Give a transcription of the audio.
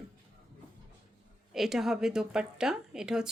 এটা হবে দোপাট্টা, এটা হচ্ছে।